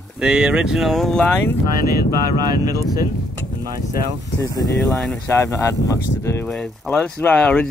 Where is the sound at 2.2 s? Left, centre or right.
Right.